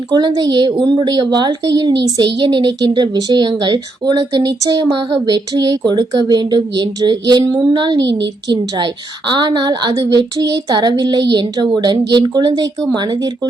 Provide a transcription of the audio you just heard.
குழந்தையே, உன்னுடைய வாழ்க்கையில் நீ செய்ய நினைக்கின்ற விஷயங்கள் உனக்கு நிச்சயமாக வெற்றியை கொடுக்க வேண்டும் என்று என் முன்னால் நீ நிற்கின்றாய். ஆனால் அது வெற்றியை தரவில்லை என்றவுடன் என் குழந்தைக்கு மனதிற்குள்